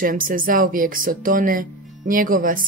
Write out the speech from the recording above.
Se zauvijek Sotone, njegova.